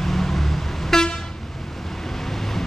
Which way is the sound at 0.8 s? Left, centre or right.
Centre.